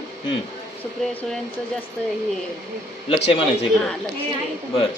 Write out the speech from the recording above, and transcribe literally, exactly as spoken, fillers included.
हम्म. सुप्रिया सुळेंचं जास्त हे लक्ष आहे म्हणायचं इकडं. हा, लक्ष आहे. बर.